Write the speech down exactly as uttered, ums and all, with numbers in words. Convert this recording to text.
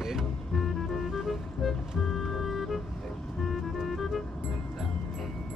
Okay. Like that.